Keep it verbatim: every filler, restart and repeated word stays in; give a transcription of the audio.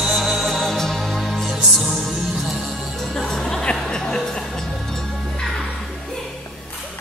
Elle s'en ira.